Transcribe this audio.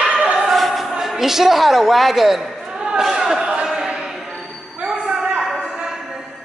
You should have had a wagon. Where was that at? Was that in the